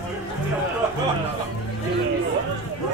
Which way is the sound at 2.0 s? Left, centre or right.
Right.